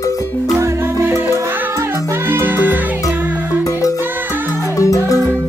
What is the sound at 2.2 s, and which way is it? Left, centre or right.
Music, right.